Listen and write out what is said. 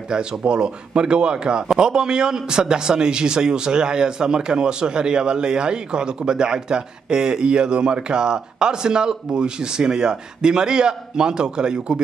Sao Paulo. Marka waa ka Aubameyang 3 sano heshiis ayuu saxiixayaa, isla markaan waa soo xirayaa baa leeyahay kooxda kubadda cagta ee iyadu markaa Arsenal buu heshiis siinayaa. Di Maria maanta oo kale ayuu ku.